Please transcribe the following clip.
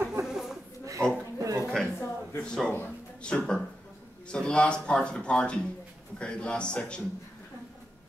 Okay, so super. So the last part of the party, okay, the last section.